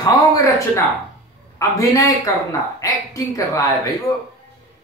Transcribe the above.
ढोंग रचना, अभिनय करना, एक्टिंग कर रहा है भाई वो।